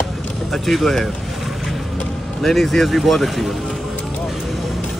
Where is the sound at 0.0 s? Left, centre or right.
Centre.